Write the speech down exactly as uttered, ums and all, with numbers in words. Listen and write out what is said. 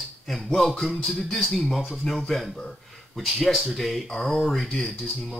And welcome to the Disney month of November, which yesterday I already did Disney month.